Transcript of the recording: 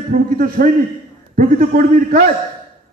প্রকৃত সৈনিক, প্রকৃত কর্মীর কাজ।